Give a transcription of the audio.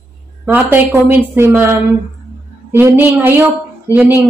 Mga comments ni Ma'am Leoning Ayop, Leoning.